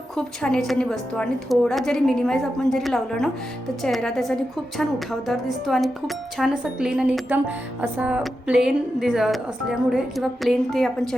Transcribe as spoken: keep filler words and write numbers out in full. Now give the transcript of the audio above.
खूप छान याच्याने बसतो आणि थोडा जरी मिनिमाइज आपण जरी लावलं ना, तर चेहरा त्याच्याने खूप छान उठावदार दिसतो आणि खूप छान असा क्लीन आणि एकदम असा प्लेन दिस असल्यामुळे किंवा प्लेन ते आपण.